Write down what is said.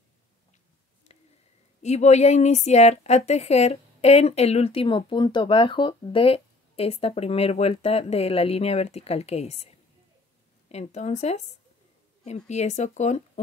Y voy a iniciar a tejer en el último punto bajo de esta primera vuelta de la línea vertical que hice. Entonces, empiezo con